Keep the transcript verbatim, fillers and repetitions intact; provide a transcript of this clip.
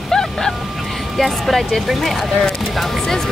Yes, but I did bring my other New Balances.